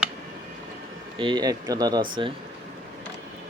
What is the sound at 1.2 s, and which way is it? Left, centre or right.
Speech, centre.